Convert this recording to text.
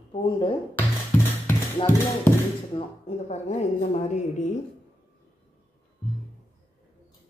பூண்டு நல்லா இடிச்சிடணும். இங்கே பாருங்கள், இந்த மாதிரி இடி.